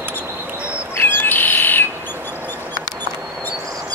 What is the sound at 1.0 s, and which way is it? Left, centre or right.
Bird, left.